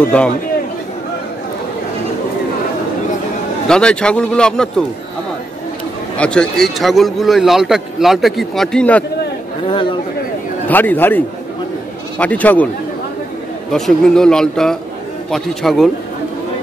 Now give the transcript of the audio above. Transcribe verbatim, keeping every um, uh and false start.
দাম। দাদা, এই ছাগলগুলো আপনার তো? আচ্ছা, এই ছাগলগুলো, এই লালটা, লালটা কি পাঁটি না ধাড়ি? ধাড়ি পাটি ছাগল। দর্শকবৃন্দ, লালটা পাটি ছাগল।